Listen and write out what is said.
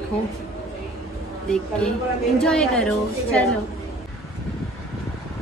देखो, देख के एंजॉय करो। चलो।